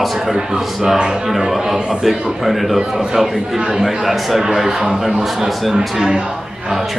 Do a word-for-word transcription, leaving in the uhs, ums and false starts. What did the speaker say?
House of Hope is, uh, you know, a, a big proponent of, of helping people make that segue from homelessness into uh,